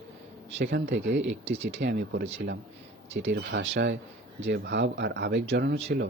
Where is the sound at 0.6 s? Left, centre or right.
Right.